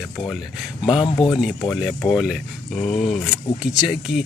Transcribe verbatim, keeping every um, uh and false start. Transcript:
Pole. Mambo ni pole pole. Mm. Ukicheki.